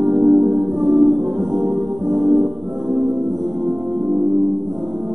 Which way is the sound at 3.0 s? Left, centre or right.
Centre.